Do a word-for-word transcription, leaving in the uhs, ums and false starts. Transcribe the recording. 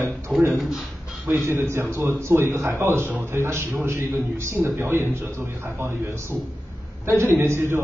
同仁为这个讲座做一个海报的时候，他他使用的是一个女性的表演者作为海报的元素，但这里面其实就。